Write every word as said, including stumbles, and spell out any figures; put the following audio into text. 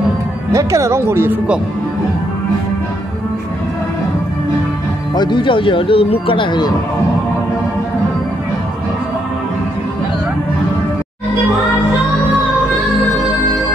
দেখ কেন রং করিয়ে শুকাও। হয় দুইটা হয়েছে, ওইটা মুখ কাটা হয়ে যাবে।